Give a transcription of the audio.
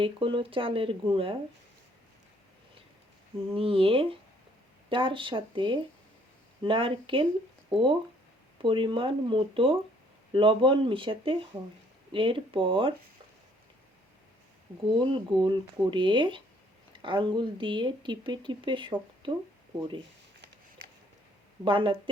যে কোনো চালের গুঁড়া নিয়ে তার সাথে নারকেল ও পরিমাণ মতো লবণ মিশাতে হয়। এরপর গোল গোল করে আঙুল দিয়ে টিপে টিপে শক্ত করে বানাতে।